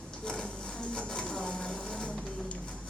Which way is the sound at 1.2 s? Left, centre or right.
Left.